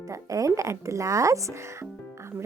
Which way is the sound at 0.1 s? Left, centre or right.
Right.